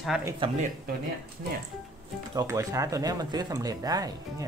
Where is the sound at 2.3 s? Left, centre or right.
Centre.